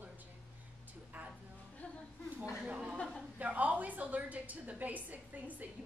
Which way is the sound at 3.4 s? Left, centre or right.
Right.